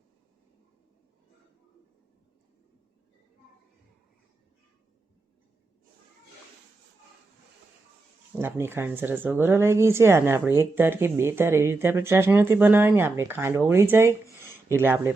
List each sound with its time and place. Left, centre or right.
8.4 s speech: centre